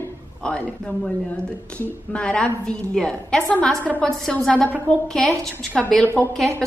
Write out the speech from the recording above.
Olha, dá uma olhada, que maravilha! Essa máscara pode ser usada para qualquer tipo de cabelo, qualquer pessoa.